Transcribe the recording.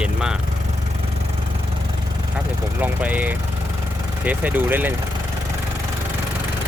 ย็นมาก ครับเดี๋ยวผมลองไป test ให้ดูเล่นๆครับ